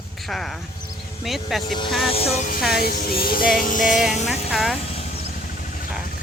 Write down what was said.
ค่ะ เมตร85โชคชัยสีแดงแดงนะคะ ค่ะ